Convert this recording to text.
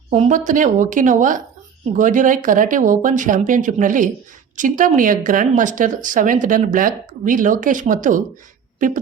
9ನೇ ಒಕಿನೋವಾ ಗೋಜುರೈ karate open ಚಾಂಪಿಯನ್ಶಿಪ್ನಲ್ಲಿ ಚಿಂತಾಮಣಿಯ Grand Master seventh dan black V Lokesh ಮತ್ತು fifth.